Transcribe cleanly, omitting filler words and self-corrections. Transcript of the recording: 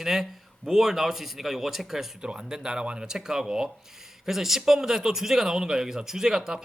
대신에 more 나올 수 있으니까 요거 체크할 수 있도록 안 된다라고 하는 거 체크하고. 그래서 10번 문장에 또 주제가 나오는 거야. 여기서 주제가 다.